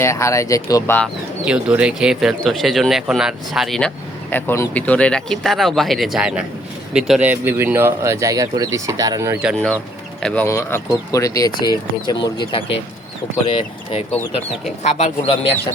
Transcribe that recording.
হারায় যেত বা কেউ ধরে খেয়ে ফেলতো, সেজন্য এখন আর ছাড়ি না, এখন ভিতরে রাখি, তারাও বাইরে যায় না। ভিতরে বিভিন্ন জায়গা করে দিচ্ছি দাঁড়ানোর জন্য এবং খোপ করে দিয়েছি, নিচে মুরগি থাকে, উপরে কবুতর থাকে। খাবারগুলো আমি একসাথে।